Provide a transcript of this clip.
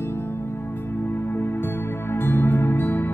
(no speech)